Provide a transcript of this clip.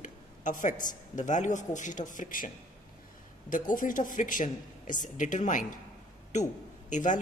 Affects the value of coefficient of friction. The coefficient of friction is determined to evaluate.